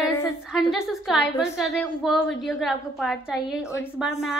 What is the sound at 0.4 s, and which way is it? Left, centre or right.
A woman's voice, centre.